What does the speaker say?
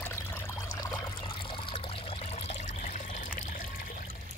(no speech)